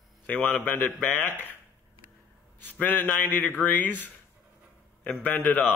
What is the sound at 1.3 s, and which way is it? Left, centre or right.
Speech, left.